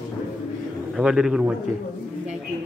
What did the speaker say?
Ekwe ledik in Wōjjā.